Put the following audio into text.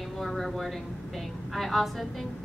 More rewarding thing. I also think